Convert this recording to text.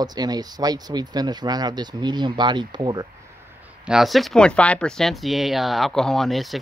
And a slight sweet finish round out this medium-bodied porter. Now, 6.5% the alcohol on this,